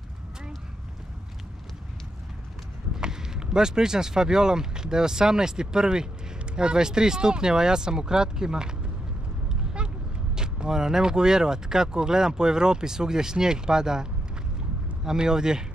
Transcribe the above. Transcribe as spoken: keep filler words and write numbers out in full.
Baš pričam s Fabiolom da je osamnaesti prvi, evo dvadeset tri stupnjeva, ja sam u kratkima. Ono, ne mogu vjerovat kako gledam po Europi, svugdje snijeg pada, a mi ovdje.